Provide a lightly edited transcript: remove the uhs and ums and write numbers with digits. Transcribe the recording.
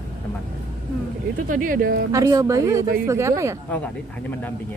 Teman. Itu tadi ada Mas Ario Bayu itu sebagai juga. Apa ya? Oh enggak, dia hanya mendampingi.